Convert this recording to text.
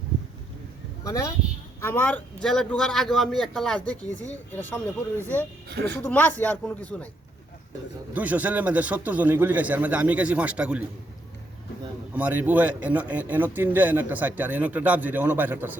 মানে আমার জেলে ঢোকার আগেও আমি একটা লাশ দেখিয়েছি, এটা সামনে পড়ে রয়েছে, এটা শুধু মাছই আর কোনো কিছু নাই। 200 ছেলের মধ্যে 70 জন গুলি খাইছে, এর মধ্যে আমি খাইছি 5টা গুলি। আমার এই বুহে এন তিনটে, এন একটা চারটে, আর এন একটা ডাব যেটা অন্য বাইরে।